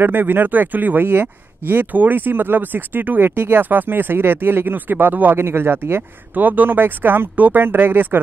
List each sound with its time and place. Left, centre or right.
0.0 s speech: right